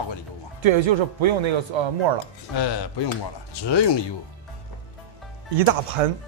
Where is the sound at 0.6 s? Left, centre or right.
Right.